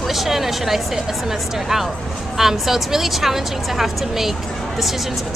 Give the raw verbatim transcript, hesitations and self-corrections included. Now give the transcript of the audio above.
Tuition or should I sit a semester out? Um, so it's really challenging to have to make decisions.